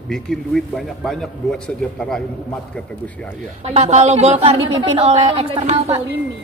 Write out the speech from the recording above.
Bikin duit banyak-banyak buat sejahterain umat, kata Gus Yahya. Pak, kalau Golkar dipimpin oleh eksternal, Pak?